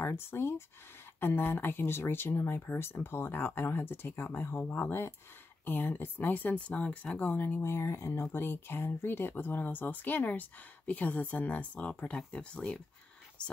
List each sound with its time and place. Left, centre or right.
0.0 s speech: left; by 12.8 s centre